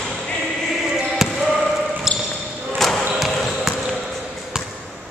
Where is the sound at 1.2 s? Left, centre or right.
Centre.